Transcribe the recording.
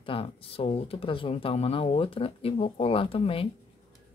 Tá solto pra juntar uma na outra e vou colar também.